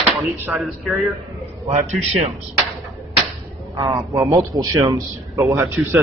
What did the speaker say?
On each side of this carrier, we'll have two shims. Well, multiple shims, but we'll have two sets.